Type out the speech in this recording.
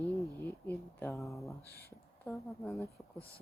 Її і дала. Що то вона не фокусує?